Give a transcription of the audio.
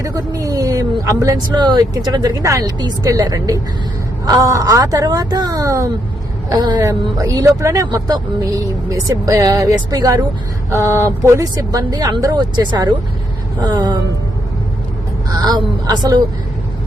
ఐదుగురిని అంబులెన్స్ లో ఎక్కించడం జరిగింది. ఆయన తీసుకెళ్లారండి. ఆ తర్వాత ఈ లోపలనే మొత్తం మీ ఎస్పీ గారు, పోలీస్ సిబ్బంది అందరూ వచ్చేసారు. అసలు.